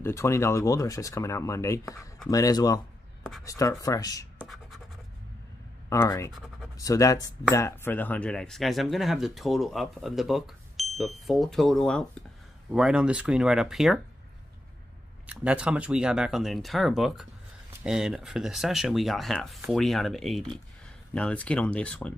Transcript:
The $20 Gold Rush is coming out Monday. Might as well start fresh. All right. So that's that for the 100X. Guys, I'm going to have the total up of the book, the full total up, right on the screen right up here. That's how much we got back on the entire book. And for the session, we got half, 40 out of 80. Now let's get on this one.